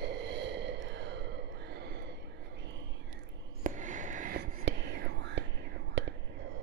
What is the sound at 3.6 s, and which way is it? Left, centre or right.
Whispering, right.